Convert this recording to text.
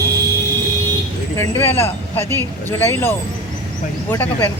2010 జూలైలో బూటకపు.